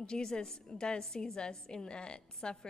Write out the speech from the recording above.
Jesus does sees us in that suffering.